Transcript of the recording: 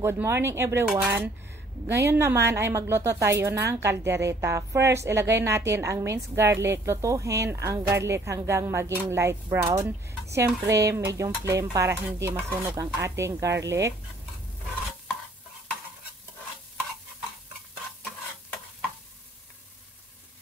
Good morning everyone! Ngayon naman ay magluto tayo ng kaldereta. First, ilagay natin ang minced garlic. Lutuhin ang garlic hanggang maging light brown. Siyempre, medium flame para hindi masunog ang ating garlic.